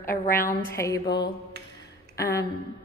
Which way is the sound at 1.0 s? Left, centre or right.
Left.